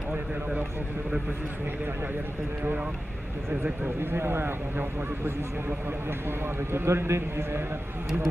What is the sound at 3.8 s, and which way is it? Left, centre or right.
A man's voice, right.